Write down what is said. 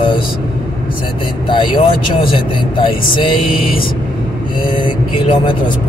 78, 76 kilómetros.